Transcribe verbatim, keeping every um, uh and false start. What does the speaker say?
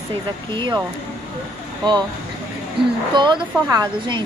Vocês aqui, ó. Ó, todo forrado, gente.